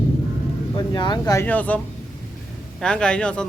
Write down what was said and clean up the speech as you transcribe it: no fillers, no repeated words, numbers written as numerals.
അപ്പം ഞാൻ കഴിഞ്ഞ ദിവസം.